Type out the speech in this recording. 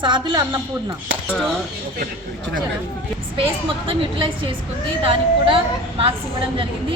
Sadhula Annapurna space మొత్తం utilise చేసుకుంది, దానికి కూడా మార్క్స్ ఇవ్వడం జరిగింది.